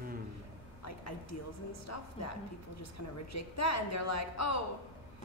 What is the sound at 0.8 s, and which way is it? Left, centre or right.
A man's voice, left.